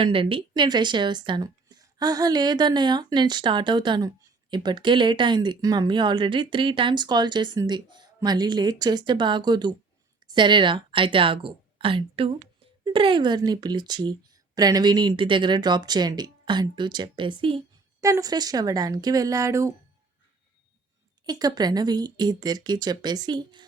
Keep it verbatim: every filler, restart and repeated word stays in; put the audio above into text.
ఉండండి, నేను ఫ్రెష్ అయ్యి వస్తాను. ఆహా లేదన్నయ్య, నేను స్టార్ట్ అవుతాను. ఇప్పటికే లేట్ అయింది. Mummy already three times call చేసింది. మళ్ళీ లేట్ చేస్తే బాగోదు. సరేరా అయితే ఆగు అంటూ డ్రైవర్ని పిలిచి ప్రణవిని ఇంటి దగ్గర డ్రాప్ చేయండి అంటూ చెప్పేసి తను ఫ్రెష్ అవ్వడానికి వెళ్ళాడు. ఇక ప్రణవి ఇద్దరికీ చెప్పేసి.